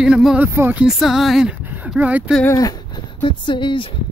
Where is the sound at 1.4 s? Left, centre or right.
Centre.